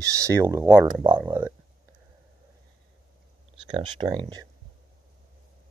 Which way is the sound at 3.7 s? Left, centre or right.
Centre.